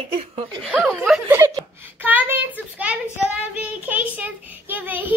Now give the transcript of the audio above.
Comment, subscribe, and share on vacations. Give a